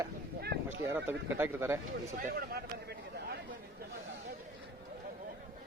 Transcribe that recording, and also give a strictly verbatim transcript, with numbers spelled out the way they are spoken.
Mostly ಯಾರೋ ತೆಗೆದು ಕಟ್ಟಾಕಿರ್ತಾರೆ ಅನ್ಸುತ್ತೆ.